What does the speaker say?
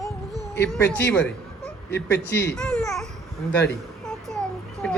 ഇപ്പച്ചി പറ, ഇപ്പച്ചി. എന്താടി?